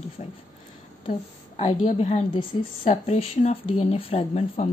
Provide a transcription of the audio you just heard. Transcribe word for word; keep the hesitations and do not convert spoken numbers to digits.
Five. The idea behind this is separation of D N A fragment from.